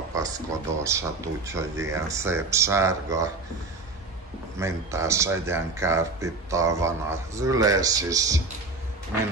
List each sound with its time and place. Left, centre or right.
0.1 s speech: centre
4.6 s speech: centre